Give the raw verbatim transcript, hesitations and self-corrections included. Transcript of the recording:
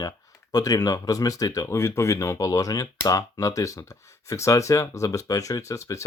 Потрібно розмістити у відповідному положенні та натиснути. Фіксація забезпечується спеціальним.